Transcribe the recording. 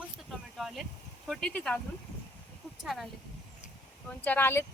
मस्त टोमॅटो आले, छोटेच अजून, खूप छान आले, दोन चार आलेत.